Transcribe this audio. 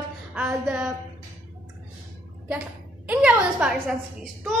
The क्या India versus Pakistan series. तो।